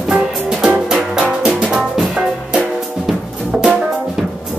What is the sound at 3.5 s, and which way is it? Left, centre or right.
Music, centre.